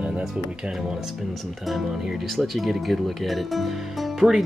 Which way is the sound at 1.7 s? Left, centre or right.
Centre.